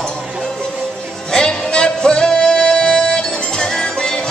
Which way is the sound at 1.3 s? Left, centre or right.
Centre.